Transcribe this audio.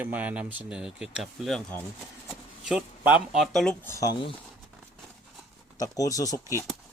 จะมานำเสนอเกี่ยวกับเรื่องของ ชุดปั๊มออโต้ลูปของ ตระกูลซูซูกิ